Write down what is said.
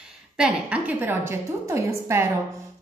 Bene, anche per oggi è tutto, io spero